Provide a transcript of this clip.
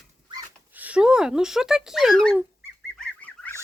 Що? Ну що таке? Ну?